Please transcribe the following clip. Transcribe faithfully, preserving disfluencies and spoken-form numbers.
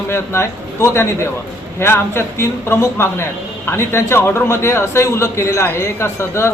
मिळत नाही तो त्यांनी द्यावा. ह्या आमच्या तीन प्रमुख मागण्या आहेत. आणि त्यांच्या ऑर्डरमध्ये असंही उल्लेख केलेला आहे का सदर.